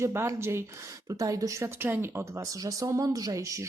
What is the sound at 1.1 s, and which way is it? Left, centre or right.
Speech, right.